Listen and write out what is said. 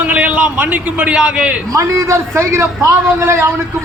எல்லாம் மன்னிக்கும்படியாக. மனிதர் செய்கிற பாவங்களை அவனுக்கு.